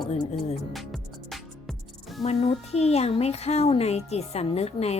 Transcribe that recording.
อื่นๆ มนุษย์ที่ยังไม่เข้าในจิตสำนึกใน